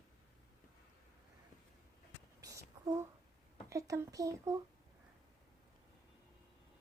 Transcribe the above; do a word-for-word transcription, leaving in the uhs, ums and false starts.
피고, 일단 피고.